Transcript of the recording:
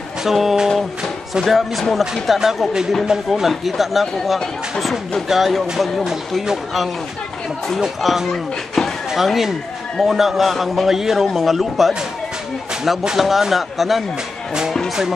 So diha mismo nakita nako kay diri man ko nakita nako nga kusog jud kaayo ang bagyo, magtuyok ang hangin. Mao na nga ang mga yero mga lupad, labot lang ana tanan o unsay.